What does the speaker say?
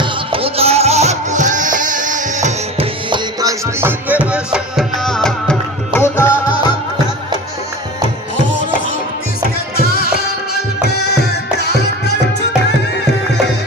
खुदा आप है, मेरे कश्ती पे बसना खुदा आप है। और हम किसके दामन में जाकर छुपे।